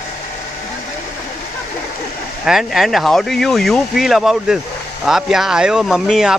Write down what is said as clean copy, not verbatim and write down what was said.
And how do you feel about this? आप यहाँ आए हो मम्मी, आप।